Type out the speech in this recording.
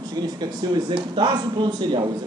Significa que se eu executasse o plano serial,